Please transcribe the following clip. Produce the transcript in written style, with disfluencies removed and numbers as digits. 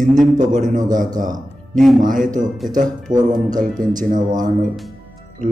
నిందింపబడునుగాక. నీ మాయతో ఇతఃపూర్వం కల్పించిన వాను.